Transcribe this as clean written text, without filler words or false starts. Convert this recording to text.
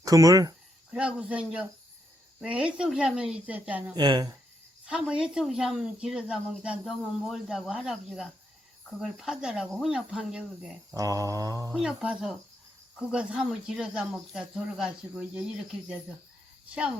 그물? 그러고서 이제 왜 해송샤면 있었잖아. 예. 사모 해송샤면 지르다 먹다 너무 멀다고 할아버지가 그걸 파더라고. 혼약 판 게 그게. 아. 혼약 파서 그거 사모 지르다 먹다 돌아가시고 이제 이렇게 돼서 시험.